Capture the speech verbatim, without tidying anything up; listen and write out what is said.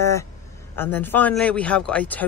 And then finally we have got a